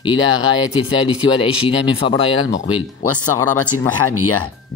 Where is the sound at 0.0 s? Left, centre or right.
Centre.